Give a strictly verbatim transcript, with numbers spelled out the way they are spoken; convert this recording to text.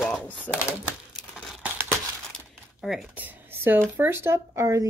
All. So, all right. So first up are the